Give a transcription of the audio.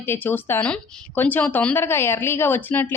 అయితే చూస్తాను. కొంచెం తొందరగా ఎర్లీగా వచ్చినట్లు.